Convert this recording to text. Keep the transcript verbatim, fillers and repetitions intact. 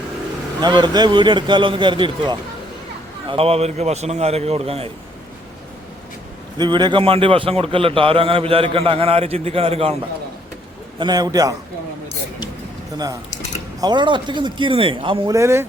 ഞാൻ വെറുതെ വീഡിയോ എടുക്കാമല്ലോ എന്ന് കരുതി എടുത്തതാ. അപ്പോൾ അവർക്ക് ഭക്ഷണം കാര്യമൊക്കെ കൊടുക്കാൻ കഴിയും. ഇത് വീഡിയോ ഒക്കെ വേണ്ടി ഭക്ഷണം കൊടുക്കല്ലോ കേട്ടോ. ആരും അങ്ങനെ വിചാരിക്കണ്ട, അങ്ങനെ ആരും ചിന്തിക്കാൻ ആരും കാണണ്ട. തന്നെ കുട്ടിയാ തന്നെ അവളവിടെ ഒറ്റയ്ക്ക് നിൽക്കിയിരുന്നേ ആ മൂലയില്.